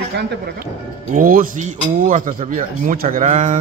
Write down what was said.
Picante por acá. Sí, hasta sabía. Muchas gracias.